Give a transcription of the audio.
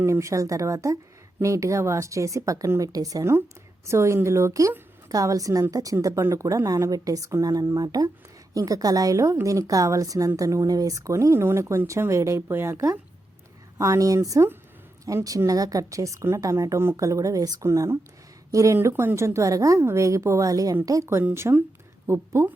నిమిషాల తర్వాత నీట్గా వాష్ చేసి పక్కన పెట్టేశాను. సో ఇందులోకి కావలసినంత చింతపండు కూడా నానబెట్టేసుకున్నాను అనమాట. ఇంకా కళాయిలో దీనికి కావలసినంత నూనె వేసుకొని, నూనె కొంచెం వేడైపోయాక ఆనియన్స్ అండ్ చిన్నగా కట్ చేసుకున్న టమాటో ముక్కలు కూడా వేసుకున్నాను. ఈ రెండు కొంచెం త్వరగా వేగిపోవాలి అంటే కొంచెం ఉప్పు.